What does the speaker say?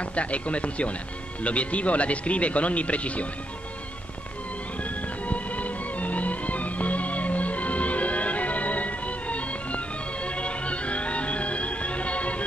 E come funziona. L'obiettivo la descrive con ogni precisione.